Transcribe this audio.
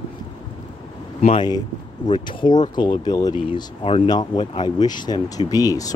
My rhetorical abilities are not what I wish them to be. So